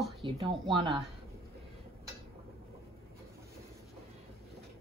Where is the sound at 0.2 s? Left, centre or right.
Centre.